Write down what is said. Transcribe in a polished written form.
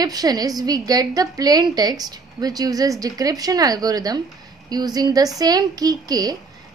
Decryption is we get the plain text which uses decryption algorithm using the same key K.